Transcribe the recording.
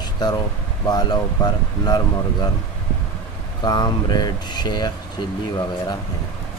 तरो बाला पर, नर्म और गर्म, कामरेड शेख चिल्ली वगैरह हैं।